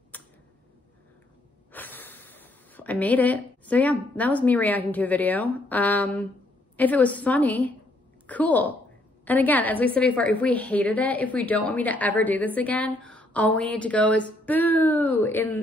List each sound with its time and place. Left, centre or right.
0.1 s tick-tock: centre
1.7 s a woman's voice: centre